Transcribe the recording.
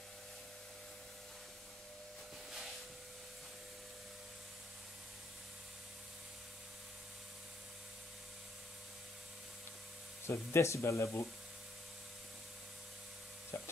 So the decibel level is up